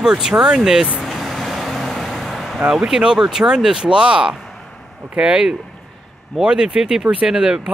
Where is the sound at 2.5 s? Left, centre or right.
Centre.